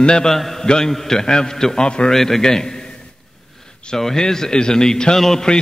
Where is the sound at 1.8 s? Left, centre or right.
Left.